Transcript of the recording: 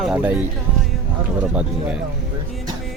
தடை அப்புறம் பார்த்துங்க.